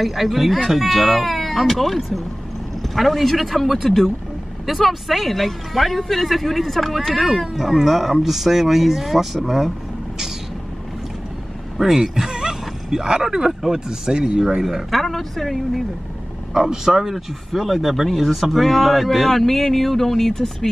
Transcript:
I really can't. Can you take Jet out? I'm going to. I don't need you to tell me what to do. This is what I'm saying. Like, why do you feel as if you need to tell me what to do? I'm not. I'm just saying, like, he's fussing, man. Brittany, I don't even know what to say to you right now. I don't know what to say to you neither. I'm sorry that you feel like that, Brittany. Is this something that I did? Rayon, me and you don't need to speak.